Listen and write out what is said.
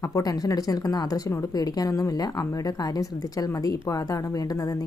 അപ്പോൾ ടെൻഷൻ അടിച്ചു നിൽക്കുന്ന ആദർശിനോട് പേടിക്കാനൊന്നുമില്ല, അമ്മയുടെ കാര്യം ശ്രദ്ധിച്ചാൽ മതി, ഇപ്പോൾ അതാണ് വേണ്ടുന്നത്.